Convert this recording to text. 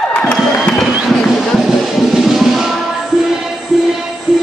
(no speech)